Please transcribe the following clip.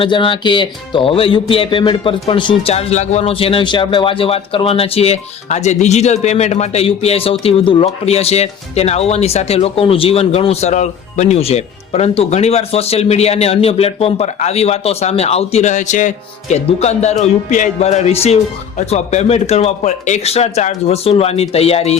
નજર નાખીએ તો હવે યુપીઆઈ પેમેન્ટ પર પણ શું ચાર્જ લાગવાનો છે, એના વિશે આપણે આજે વાત કરવાના છીએ. આજે ડિજિટલ પેમેન્ટ માટે યુપીઆઈ સૌથી વધુ લોકપ્રિય છે. તેના આવવાની સાથે લોકોનું જીવન ઘણું સરળ બન્યું છે, પરંતુ ઘણીવાર સોશિયલ મીડિયા અને અન્ય પ્લેટફોર્મ પર આવી વાતો સામે આવતી રહે છે કે દુકાનદારો યુપીઆઈ દ્વારા રિસીવ અથવા પેમેન્ટ કરવા પર એક્સ્ટ્રા ચાર્જ વસૂલવાની તૈયારી.